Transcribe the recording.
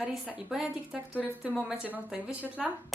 Harrisa i Benedicta, który w tym momencie Wam tutaj wyświetlam.